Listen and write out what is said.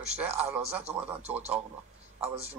داشته اعلیحضرت اومدن تو اتاق ما. اعلیحضرت.